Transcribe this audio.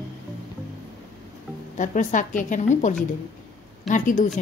ତାରପରେ ଶାଗ୍‌କେ ଏଖେନ୍ ମୁଇଁ ପରଜି ଦେବି, ଘାଣ୍ଟି ଦଉଛେଁ।